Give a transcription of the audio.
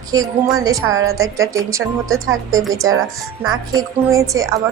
খেয়ে ঘুমালে সারা রাত একটা টেনশন হতে থাকবে, বেচারা না খেয়ে ঘুমিয়েছে আবার।